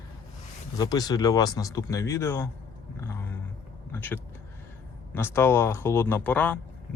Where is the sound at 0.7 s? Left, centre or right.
Centre.